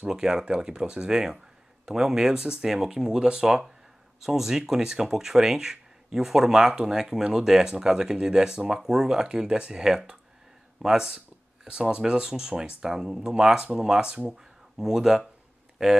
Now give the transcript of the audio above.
Desbloquear a tela aqui para vocês verem, ó. Então é o mesmo sistema, o que muda só são os ícones, que é um pouco diferente, e o formato, né, que o menu desce. No caso, aquele desce numa curva, aquele desce reto. Mas são as mesmas funções, tá? No máximo, muda.